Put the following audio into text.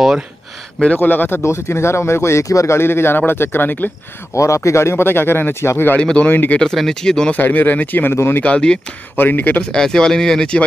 और मेरे को लगा था 2 से 3 हज़ार, और मेरे को एक ही बार गाड़ी लेके जाना पड़ा चेक कराने के लिए। और आपकी गाड़ी में पता है क्या क्या रहना चाहिए? आपकी गाड़ी में दोनों इंडिकेटर्स रहने चाहिए, दोनों साइड में रहने चाहिए। मैंने दोनों निकाल दिए। और इंडिकेटर्स ऐसे वाले नहीं रहने चाहिए।